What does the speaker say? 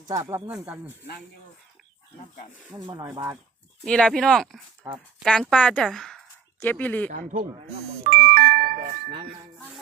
ทราบรับเงินกัน นั่งอยู่ น้ำกัน เงินมาหน่อยบาท นี่ล่ะพี่น้อง ครับ กลางป่าจ้ะเก็บอีหลี กลางทุ่ง